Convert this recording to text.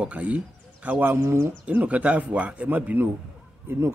Ọkàn yìí ká wá mú inú kan tá a fi wá, ẹ má bínú o, inú.